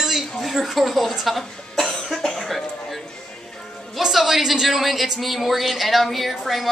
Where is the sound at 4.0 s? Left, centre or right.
Centre.